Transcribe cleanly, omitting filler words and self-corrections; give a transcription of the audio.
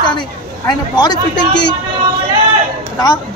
కానీ ఆయన బాడీ ఫిట్టింగ్కి.